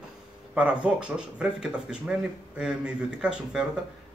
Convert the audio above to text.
Παραδόξως βρέθηκε ταυτισμένη με ιδιωτικά συμφέροντα.